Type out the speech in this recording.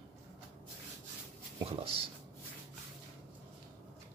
وخلاص.